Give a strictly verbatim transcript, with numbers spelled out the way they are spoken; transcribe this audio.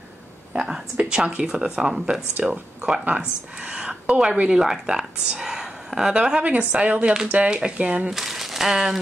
Yeah, it's a bit chunky for the thumb, but still quite nice. Oh, I really like that. Uh, they were having a sale the other day again, and